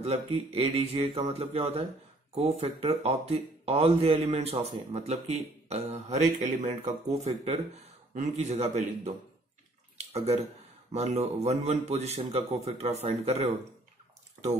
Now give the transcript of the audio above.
मतलब कि ADJ का मतलब क्या होता है, cofactor of the all the elements of A, मतलब कि हर एक एलिमेंट का कोफैक्टर उनकी जगह पे लिख दो। अगर मान लो 1 1 पोजीशन का कोफैक्टर आप फाइंड कर रहे हो तो।